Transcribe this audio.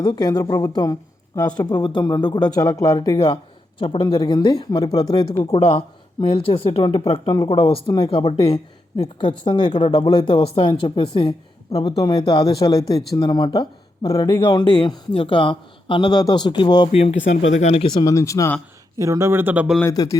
కేంద్ర ప్రభుత్వం, రాష్ట్ర ప్రభుత్వం రెండు కూడా చాలా క్లారిటీగా చెప్పడం జరిగింది. మరి ప్రతి రైతుకు కూడా మేలు చేసేటువంటి ప్రకటనలు కూడా వస్తున్నాయి కాబట్టి మీకు ఖచ్చితంగా ఇక్కడ డబ్బులు అయితే వస్తాయని చెప్పేసి ప్రభుత్వం అయితే ఆదేశాలు అయితే ఇచ్చిందనమాట. మరి రెడీగా ఉండి ఈ యొక్క అన్నదాత సుఖీభవ పిఎం కిసాన్ పథకానికి సంబంధించిన ఈ రెండో విడత డబ్బులను అయితే.